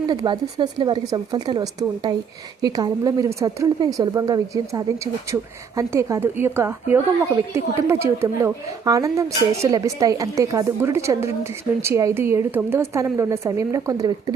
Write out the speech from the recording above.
ద్వాదశ రాశుల వారికి శుభ ఫలితాలు వస్తూ ఉంటాయి. ఈ కాలంలో మీరు శత్రువులపై సులభంగా విజయం సాధించవచ్చు. అంతేకాదు, ఈ యొక్క యోగం ఒక వ్యక్తి కుటుంబ జీవితంలో ఆనందం, శ్రేయస్సు లభిస్తాయి. అంతేకాదు, గురుడు చంద్రుడి నుంచి 5, 7, 9వ స్థానంలో ఉన్న సమయంలో కొందరు వ్యక్తులు.